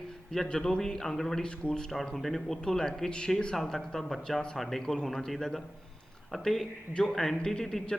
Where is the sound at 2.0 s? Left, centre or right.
Centre.